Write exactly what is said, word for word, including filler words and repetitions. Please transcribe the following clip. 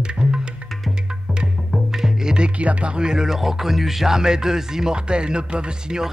Et dès qu'il apparut, elle le reconnut. Jamais deux immortels ne peuvent s'ignorer.